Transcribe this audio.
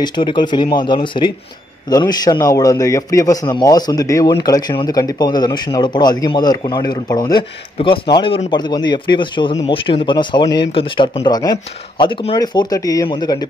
Historical ஃபிலிமாக இருந்தாலும் சரி, தனுஷ் அண்ணாவோட அந்த FDFS அந்த மாஸ் வந்து day one collection வந்து கண்டிப்பாக வந்து தனுஷ் அண்ணாவோட படம் அதிகமாக தான் இருக்கும் நானே வருவன் படம் வந்து. Because நானே வருவன் படத்துக்கு வந்து FDFS shows வந்து மோஸ்ட்லி வந்து பார்த்தீங்கன்னா 7 AM வந்து ஸ்டார்ட் பண்ணுறாங்க. அதுக்கு முன்னாடி 4:30 AM வந்து கண்டிப்பாக.